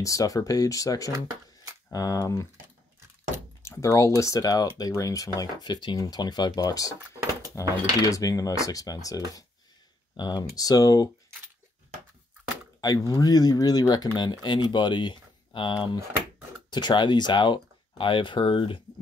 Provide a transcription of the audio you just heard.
Stuffer page section. They're all listed out. They range from like 15, 25 bucks. The Geos being the most expensive. So I really, really recommend anybody to try these out. I have heard